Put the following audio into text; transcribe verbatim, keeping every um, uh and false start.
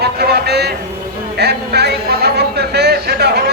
ভাবে একটাই কথা বলতেছে, সেটা হলো।